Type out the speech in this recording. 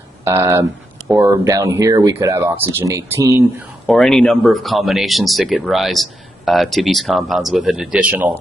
Or down here we could have oxygen 18, or any number of combinations that get rise to these compounds with an additional